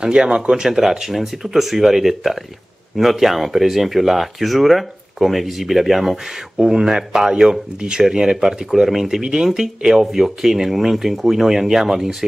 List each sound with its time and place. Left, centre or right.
0.0 s speech: centre
6.6 s speech: centre
9.2 s speech: centre